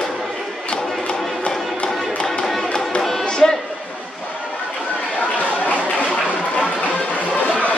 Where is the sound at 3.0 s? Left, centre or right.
Centre.